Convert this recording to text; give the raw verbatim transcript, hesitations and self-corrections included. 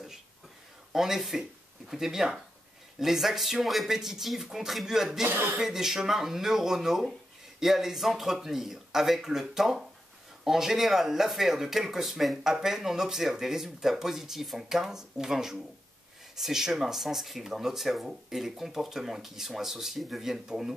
En effet, écoutez bien, les actions répétitives contribuent à développer des chemins neuronaux et à les entretenir. Avec le temps, en général, l'affaire de quelques semaines à peine, on observe des résultats positifs en quinze ou vingt jours. Ces chemins s'inscrivent dans notre cerveau et les comportements qui y sont associés deviennent pour nous